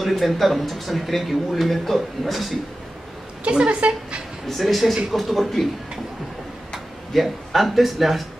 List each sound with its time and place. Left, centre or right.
0.0 s speech: centre
3.5 s speech: right
4.5 s speech: centre
7.2 s speech: centre